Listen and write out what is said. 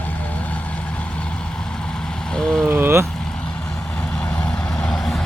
เออ